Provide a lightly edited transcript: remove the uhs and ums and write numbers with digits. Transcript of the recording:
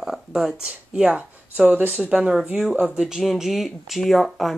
But yeah, so this has been the review of the G&G.